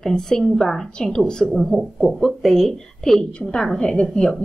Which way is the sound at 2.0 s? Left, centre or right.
Centre.